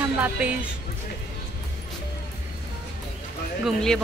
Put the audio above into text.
हम वापस घूम लिए।